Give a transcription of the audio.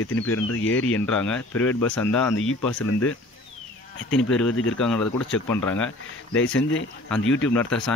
எத்தனை பேருன்றது ஏறி என்றாங்க. ப்ரைவேட் பஸ் இருந்தால் அந்த இ பாஸ்லேருந்து எத்தனை பேர் வரைக்கும் இருக்காங்கன்றதை கூட செக் பண்ணுறாங்க. தயவு செஞ்சு அந்த யூடியூப் நடத்துகிற.